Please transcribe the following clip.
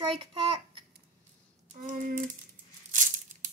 Strike Pack.